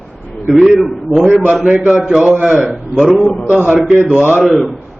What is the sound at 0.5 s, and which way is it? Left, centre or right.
Speech, centre.